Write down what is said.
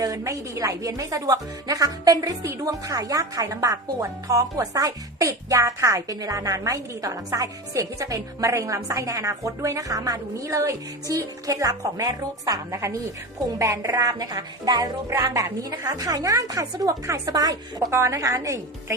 ดินไม่ดีไหลเวียนไม่สะดวกนะคะ เป็นริดสีดวงถ่ายยากถ่ายลำบากปวดท้องปวดไส้ติดยาถ่ายเป็นเวลานานไม่ดีต่อลำไส้เสี่ยงที่จะเป็นมะเร็งลำไส้ในอนาคตด้วยนะคะ มาดูนี่เลยที่เคล็ดลับของแม่ลูกสามนะคะ นี่พุงแบนราบนะคะ ได้รูปร่างแบบนี้นะคะ ถ่ายง่ายถ่ายสะดวกถ่ายสบายอุปกรณ์นะคะนี่